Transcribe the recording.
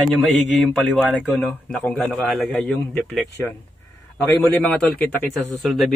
Nyo maigi yung paliwanag ko, no, na kung gaano kahalaga yung deflection. Okay, muli mga tol, kita-kits sa susunod na.